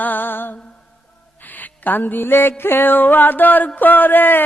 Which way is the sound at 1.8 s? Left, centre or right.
Left.